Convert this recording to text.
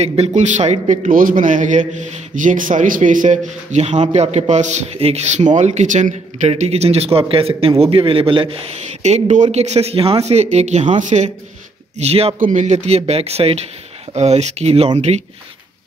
एक बिल्कुल साइड पे क्लोज बनाया गया है। ये एक सारी स्पेस है। यहाँ पे आपके पास एक small kitchen, dirty kitchen जिसको आप कह सकते हैं, वो भी अवेलेबल है। एक डोर की एक्सेस यहाँ से, एक यहाँ से। ये आपको मिल जाती है बैक साइड इसकी लॉन्ड्री।